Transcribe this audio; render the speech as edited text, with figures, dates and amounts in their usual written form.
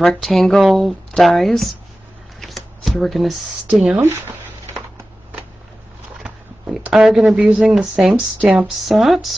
Rectangle dies. So we're going to stamp. We are going to be using the same stamp set.